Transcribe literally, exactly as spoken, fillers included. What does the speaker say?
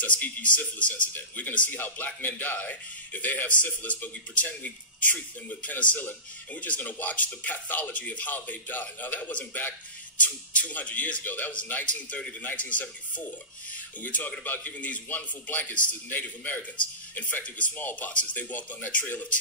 Tuskegee syphilis incident. We're gonna see how black men die if they have syphilis, but we pretend we treat them with penicillin, and we're just gonna watch the pathology of how they die. Now, that wasn't back two hundred years ago. That was nineteen thirty to nineteen seventy-four. We were talking about giving these wonderful blankets to Native Americans infected with smallpox as they walked on that trail of